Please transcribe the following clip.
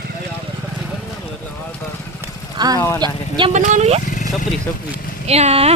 આ કેમ બનવાનું છે? સપરી સપરી.